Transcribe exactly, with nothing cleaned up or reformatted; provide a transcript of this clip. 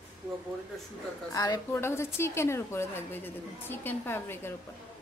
পুরো বডিটা সুতার কাজ। আর পুরোটা হচ্ছে চিকেনের উপরে থাকবে, এই যে দেখুন চিকেন ফ্যাব্রিকের উপর।